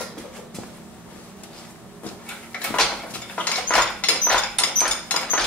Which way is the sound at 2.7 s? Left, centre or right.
Left.